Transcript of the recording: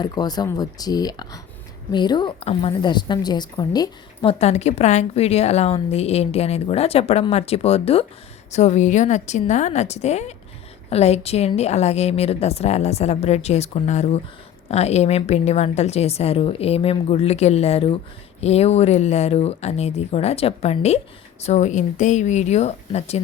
కోసం వచ్చి మీరు అమ్మని దర్శనం చేసుకోండి. మొత్తానికి ప్రాంక్ వీడియో ఎలా ఉంది ఏంటి అనేది కూడా చెప్పడం మర్చిపోవద్దు. సో వీడియో నచ్చిందా? నచ్చితే లైక్ చేయండి. అలాగే మీరు దసరా ఎలా సెలబ్రేట్ చేసుకున్నారు, ఏమేం పిండి వంటలు చేశారు, ఏమేం గుళ్ళకి వెళ్ళారు, ఏ ఊరు వెళ్ళారు అనేది కూడా చెప్పండి. సో ఇంతే ఈ వీడియో నచ్చింది.